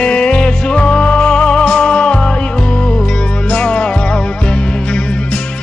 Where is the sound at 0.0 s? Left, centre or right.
Left.